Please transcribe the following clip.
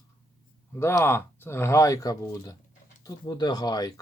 Да, це гайка буде. Тут буде гайка.